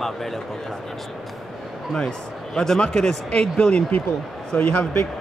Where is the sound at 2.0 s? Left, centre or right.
Left.